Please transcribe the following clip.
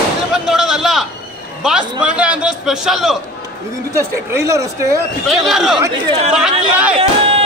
ಇಲ್ಲಿ ಬಂದು ನೋಡೋದಲ್ಲ, boss birthday ಅಂದ್ರೆ ಸ್ಪೆಷಲ್. ಇದು ಜಸ್ಟ್ ಟ್ರೈಲರ್ ಅಷ್ಟೇ. ಟ್ರೈಲರ್ ಬಾಕಿ.